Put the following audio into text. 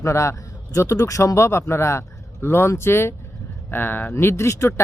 আপনারা যতটুকু সম্ভব আপনারা লঞ্চে নির্দিষ্ট।